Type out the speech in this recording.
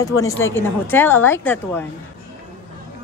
That one is like in a hotel. I like that one.